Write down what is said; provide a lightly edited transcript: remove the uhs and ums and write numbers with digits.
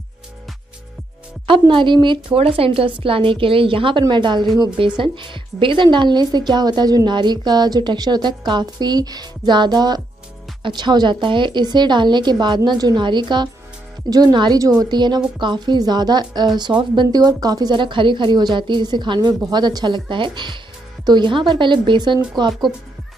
अब नारी में थोड़ा सा इंटरेस्ट लाने के लिए यहाँ पर मैं डाल रही हूँ बेसन। बेसन डालने से क्या होता है, जो नारी का जो टेक्सचर होता है काफ़ी ज़्यादा अच्छा हो जाता है। इसे डालने के बाद ना जो नारी जो होती है ना वो काफ़ी ज़्यादा सॉफ्ट बनती है और काफ़ी ज़्यादा खरी खरी हो जाती है, जिसे खाने में बहुत अच्छा लगता है। तो यहाँ पर पहले बेसन को आपको